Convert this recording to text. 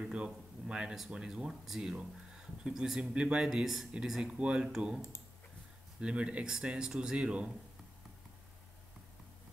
Of minus 1 is what? 0. So if we simplify this, it is equal to limit x tends to 0.